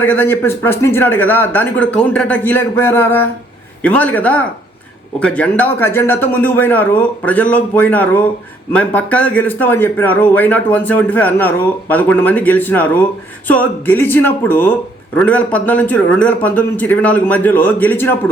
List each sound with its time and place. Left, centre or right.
0.0 s speech: centre